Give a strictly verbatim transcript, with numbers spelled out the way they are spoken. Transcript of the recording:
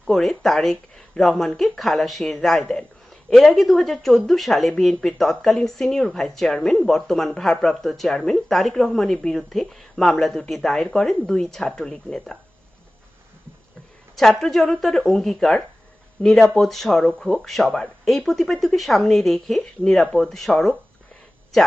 করে তারেক রহমানকে খালাসের রায় দেন। এর আগে দু হাজার চোদ্দ সালে বিএনপির তৎকালীন senior vice chairman, বর্তমান ভারপ্রাপ্ত চেয়ারম্যান তারেক রহমানের বিরুদ্ধে মামলা দুটি দায়ের করেন দুই ছাত্রলীগ নেতা। ছাত্র জনতার অঙ্গীকার, নিরাপদ সড়ক হোক সবার, এই প্রতিপাদ্যকে সামনে রেখে নিরাপদ সড়ক।